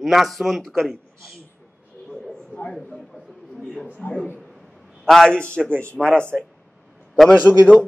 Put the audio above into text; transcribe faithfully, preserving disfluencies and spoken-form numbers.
નાશવંત કરી દઈશ. આ આયુષ્ય કહીશ મારા સાહેબ. તમે શું કીધું?